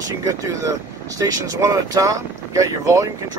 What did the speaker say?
You can go through the stations one at a time. You got your volume control.